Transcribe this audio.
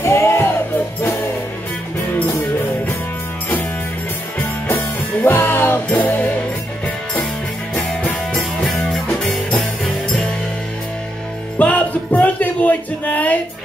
Everything. Wild thing. Bob's a birthday boy tonight.